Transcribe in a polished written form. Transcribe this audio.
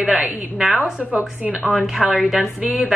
That I eat now, so focusing on calorie density.